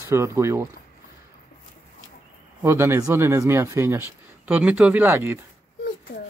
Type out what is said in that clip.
Földgolyót. Oda nézz, milyen fényes. Tudod, mitől világít? Mitől?